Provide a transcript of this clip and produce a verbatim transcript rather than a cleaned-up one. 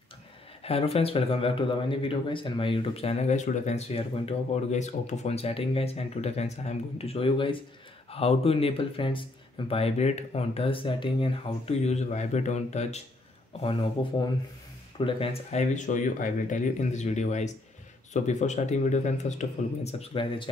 Hello friends, welcome back to the my new video guys and my YouTube channel guys. Today friends we are going to talk about guys Oppo phone setting guys, and today friends I am going to show you guys how to enable friends vibrate on touch setting and how to use vibrate on touch on Oppo phone. Today friends I will show you, I will tell you in this video guys. So before starting video friends, first of all go and subscribe the channel.